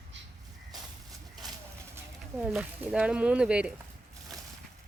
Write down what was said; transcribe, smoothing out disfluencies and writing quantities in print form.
ഇതാണ് 3 പേര്.